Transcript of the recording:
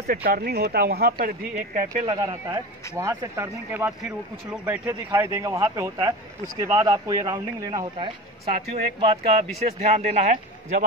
से टर्निंग होता है, वहाँ पर भी एक कैफे लगा रहता है। वहाँ से टर्निंग के बाद फिर वो कुछ लोग बैठे दिखाई देंगे, वहाँ पे होता है। उसके बाद आपको ये राउंडिंग लेना होता है। साथियों, एक बात का विशेष ध्यान देना है, जब।